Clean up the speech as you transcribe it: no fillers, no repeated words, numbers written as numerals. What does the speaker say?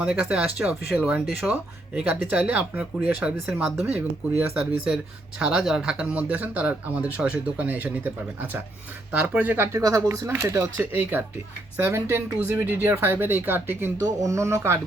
আমাদের কাছে আসছে অফিসিয়াল ওয়ারেন্টি সহ। এই কার্ডটি চাইলে আপনার কুরিয়ার সার্ভিসের মাধ্যমে এবং কুরিয়ার সার্ভিসের ছাড়া যারা ঢাকার মধ্যে আছেন তারা আমাদের সরাসরি দোকানে এসে নিতে পারবেন। আচ্ছা, তারপরে যে কার্ডটির কথা বলছিলাম সেটা হচ্ছে এই কার্ডটি 710 2 GB DDR5-এর। এই কার্ডটি কিন্তু অন্য অন্য কার্ড।